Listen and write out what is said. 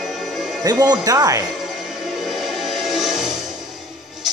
They won't die.